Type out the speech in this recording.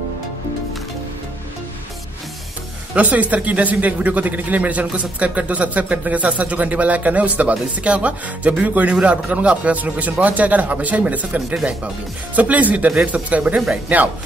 दोस्तों इस तरह की interesting take video को देखने के लिए मेरे चैनल को सब्सक्राइब कर दो। सब्सक्राइब करने के साथ साथ जो घंटे वाला आइकन है उसे दबा दो। इससे क्या होगा, जब भी कोई नई वीडियो अपलोड करूंगा आपके पास नोटिफिकेशन पहुंच जाएगा और हमेशा ही मेरे साथ कनेक्टेड रह पाओगे। So please hit the red subscribe button right now.